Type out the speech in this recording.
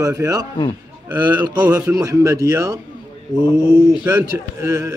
فيها. لقوها في المحمدية، وكانت.